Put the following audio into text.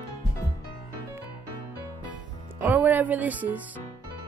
Or whatever this is.